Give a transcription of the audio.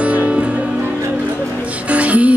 I hear.